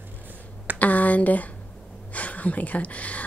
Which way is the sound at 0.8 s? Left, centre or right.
Left.